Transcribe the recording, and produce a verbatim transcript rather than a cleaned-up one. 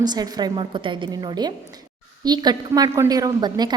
Side fry ಮಾಡ್ಕೊತಾ ಇದ್ದೀನಿ ನೋಡಿ. ಈ ಕಟ್ ಮಾಡ್ಕೊಂಡಿರೋ ಬದನೆಕಾಯಿ.